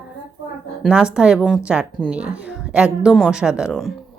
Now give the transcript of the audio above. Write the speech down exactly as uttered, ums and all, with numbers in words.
নাস্তা এবং চাটনি একদম অসাধারণ।